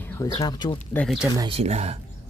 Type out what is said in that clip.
Hơi khác một chút. Đây cái chân này chỉ là.